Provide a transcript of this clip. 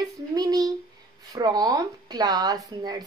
Mini from class.